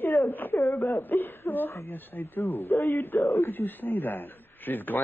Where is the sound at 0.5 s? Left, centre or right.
Left.